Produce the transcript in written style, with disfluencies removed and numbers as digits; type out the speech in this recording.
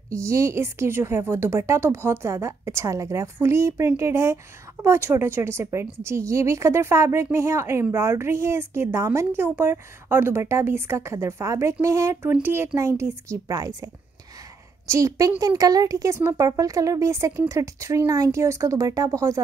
ये इसकी जो है वो दुपट्टा तो बहुत ज़्यादा अच्छा लग रहा है, फुली प्रिंटेड है और बहुत छोटे छोटे से प्रिंट्स जी। ये भी खदर फैब्रिक में है और एम्ब्रॉयडरी है इसके दामन के ऊपर और दुपट्टा भी इसका खदर फैब्रिक में है। 2890 इसकी प्राइस है जी। Pink in colour, ठीक है, इसमें पर्पल कलर भी है। सेकंड 3390 और इसका दुपट्टा बहुत।